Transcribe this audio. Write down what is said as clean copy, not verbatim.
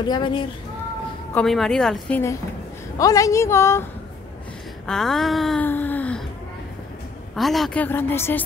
Solía venir con mi marido al cine. ¡Hola, Íñigo! ¡Ah! ¡Hala, qué grande es esto!